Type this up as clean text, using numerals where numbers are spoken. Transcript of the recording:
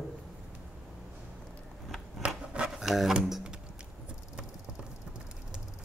And.